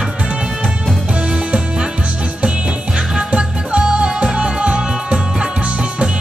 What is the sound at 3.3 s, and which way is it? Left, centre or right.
Music, right.